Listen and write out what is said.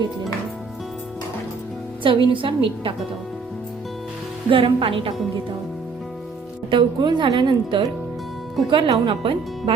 घेतलेले आहे. चवीनुसार मीठ टाकत आहोत. गरम पाणी टाकून घेत आहोत. आता उकळून झाल्यानंतर कुकर लावून आपण भात.